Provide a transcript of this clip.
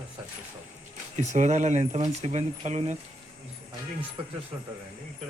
Success అవుతుంది. ఈ సోదాలలో ఎంతమంది సిబ్బంది పాల్గొన్నారు? అంటే ఇన్స్పెక్టర్స్ ఉంటారండి ఇక్కడ.